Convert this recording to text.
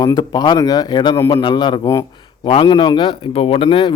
வந்து பாருங்கள், இடம் ரொம்ப நல்லாயிருக்கும். வாங்கினவங்க இப்போ உடனே.